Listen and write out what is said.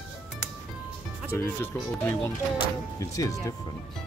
So you've just got ordinary wonton. You can see it's different.